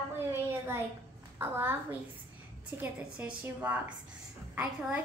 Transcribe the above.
We waited like a lot of weeks to get the tissue box. I collect.